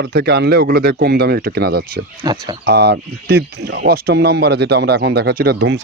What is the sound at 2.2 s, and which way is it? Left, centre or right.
Speech, centre.